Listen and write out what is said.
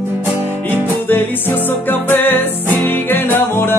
Y tu delicioso café sigue enamorando.